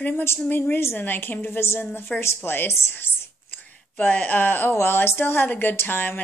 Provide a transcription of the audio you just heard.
Pretty much the main reason I came to visit in the first place. But, oh well, I still had a good time.